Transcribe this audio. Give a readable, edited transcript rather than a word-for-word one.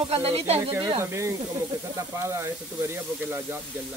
Candelita. Tiene que ver también como que está tapada esa tubería porque la